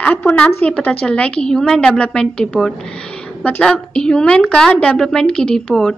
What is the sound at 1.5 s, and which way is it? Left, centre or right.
A woman's voice, centre.